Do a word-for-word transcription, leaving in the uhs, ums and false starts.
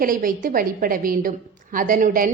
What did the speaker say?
வைத்து வழிபட வேண்டும். அதனுடன்.